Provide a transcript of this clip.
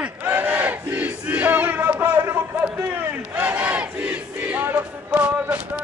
Elle est ici. Et oui, la vraie démocratie. Elle est ici. Alors c'est pas Versailles.